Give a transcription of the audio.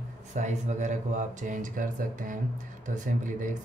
Size वगैरह को आप चेंज कर सकते हैं। तो सिंपली देख।